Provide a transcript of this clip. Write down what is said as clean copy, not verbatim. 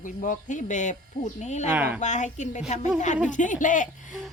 บอกที่แบบพูดนี้แหละบอกว่าให้กินไปธรรมชาตินี้แหละ